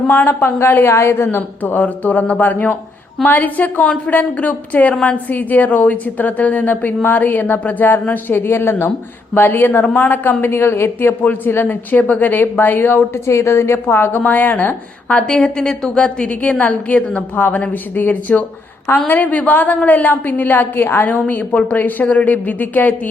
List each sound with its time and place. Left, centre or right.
0.1 s a woman's voice: left
13.2 s speech: left
15.3 s a woman's voice: centre; by 23.0 s left